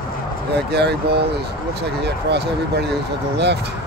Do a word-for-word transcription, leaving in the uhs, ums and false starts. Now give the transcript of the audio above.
Yeah, Gary Bowl is looks like he's gonna cross everybody who's on the left.